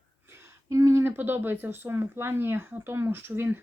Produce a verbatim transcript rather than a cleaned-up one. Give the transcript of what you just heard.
Він мені не подобається в своєму плані, у тому, що він.